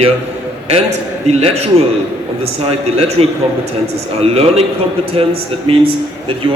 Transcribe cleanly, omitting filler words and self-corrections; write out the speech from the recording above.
And the lateral, on the side, the lateral competences are learning competence. That means that you